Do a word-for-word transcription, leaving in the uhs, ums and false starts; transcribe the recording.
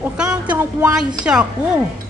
我刚刚这样挖一下，哦。